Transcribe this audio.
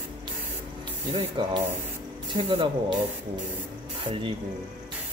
이러니까 퇴근하고 와갖고 달리고.